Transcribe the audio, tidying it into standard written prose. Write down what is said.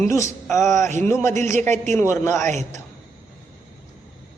हिंदूमधील जे काही तीन वर्ण आहेत.